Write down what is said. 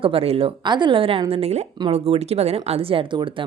ഒക്കെ പറയല്ലോ, അതുള്ളവരാണെന്നുണ്ടെങ്കിൽ മുളക് പൊടിക്ക് പകരം അത് ചേർത്ത് കൊടുത്താൽ.